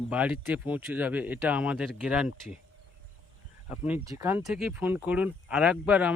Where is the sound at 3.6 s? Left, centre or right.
Centre.